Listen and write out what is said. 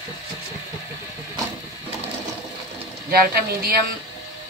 জালটা মিডিয়াম।